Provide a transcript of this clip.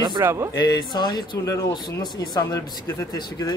Bravo. Sahil turları olsun, nasıl insanları bisiklete teşvik